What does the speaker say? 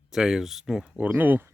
Це ну,